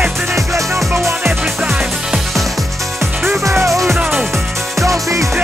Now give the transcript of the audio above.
Best in England, number one every time. Numero uno, Don DJ.